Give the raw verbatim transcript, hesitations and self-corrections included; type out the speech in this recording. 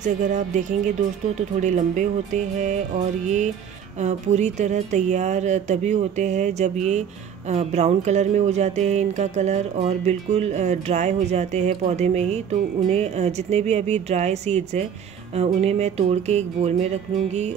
अगर आप देखेंगे दोस्तों तो थोड़े लंबे होते हैं और ये पूरी तरह तैयार तभी होते हैं जब ये ब्राउन कलर में हो जाते हैं इनका कलर, और बिल्कुल ड्राई हो जाते हैं पौधे में ही। तो उन्हें जितने भी अभी ड्राई सीड्स हैं उन्हें मैं तोड़ के एक बोल में रख लूँगी।